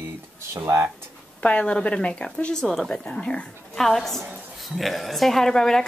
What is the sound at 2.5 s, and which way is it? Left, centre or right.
Speech, centre.